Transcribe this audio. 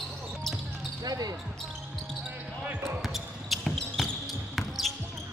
Kevin.